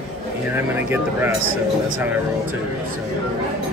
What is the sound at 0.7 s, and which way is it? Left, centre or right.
Speech, centre.